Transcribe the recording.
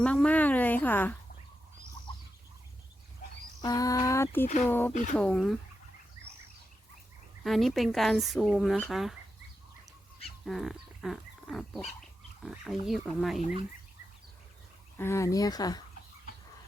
มาก ๆ เลยค่ะ ปาติโทปิถง อันนี้เป็นการซูมนะคะ ปก ยืดออกมาอีกนึง เนี่ยค่ะ